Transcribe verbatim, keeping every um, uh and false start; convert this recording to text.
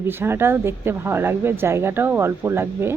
বিছানাটাও দেখতে ভালো লাগবে, জায়গাটাও অল্প লাগবে।